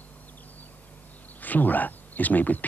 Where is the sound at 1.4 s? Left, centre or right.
Left.